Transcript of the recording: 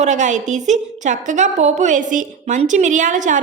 ఊరగాయ తీసి చక్కగా పోపు వేసి మంచి మిరియాల చారు.